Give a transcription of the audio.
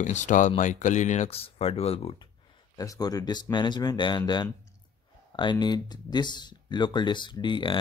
Install my Kali Linux for dual boot. Let's go to disk management, and then I need this local disk D.